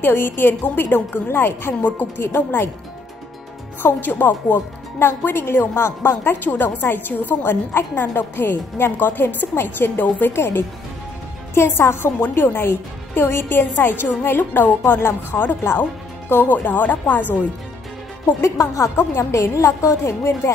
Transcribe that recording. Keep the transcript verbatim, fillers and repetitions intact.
Tiểu Y Tiên cũng bị đông cứng lại thành một cục thịt đông lạnh. Không chịu bỏ cuộc, nàng quyết định liều mạng bằng cách chủ động giải trừ phong ấn ách nan độc thể nhằm có thêm sức mạnh chiến đấu với kẻ địch. Thiên Sa không muốn điều này, Tiểu Y Tiên giải trừ ngay lúc đầu còn làm khó được lão, cơ hội đó đã qua rồi. Mục đích Băng Hà Cốc nhắm đến là cơ thể nguyên vẹn.